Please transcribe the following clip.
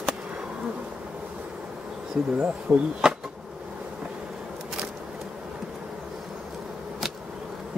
C'est de la folie.